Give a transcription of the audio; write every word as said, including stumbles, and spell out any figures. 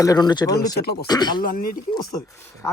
రెండు చెట్లు. రెండు చెట్లకు వస్తుంది, కళ్ళు అన్నిటికీ వస్తుంది.